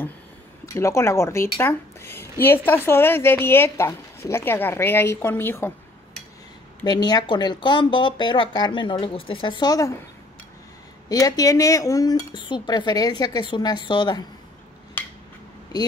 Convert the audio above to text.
Y luego con la gordita. Y esta soda es de dieta. Es la que agarré ahí con mi hijo. Venía con el combo, pero a Carmen no le gusta esa soda. Ella tiene su preferencia que es una soda. Y